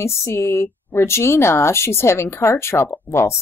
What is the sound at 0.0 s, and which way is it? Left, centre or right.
Speech, left.